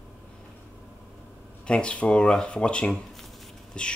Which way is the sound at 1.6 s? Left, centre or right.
Centre.